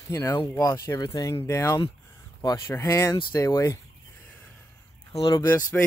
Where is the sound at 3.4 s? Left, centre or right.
Left.